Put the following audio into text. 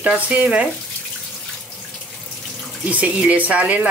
Así, ¿ves? Y le sale